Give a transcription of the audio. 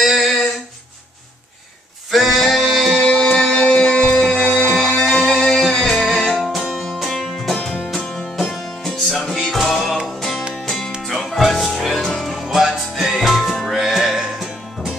Some people don't question what they've read.